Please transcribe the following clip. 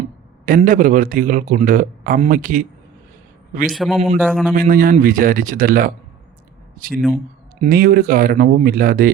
എന്റെ പ്രവൃത്തികൾ കൊണ്ട് അമ്മയ്ക്ക് വിഷമമുണ്ടാകണമെന്ന് ഞാൻ വിചാരിച്ചതല്ല. ചിന്നു, നീ ഒരു കാരണവുമില്ലാതെ.